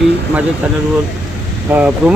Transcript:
माझ्या चॅनलवर.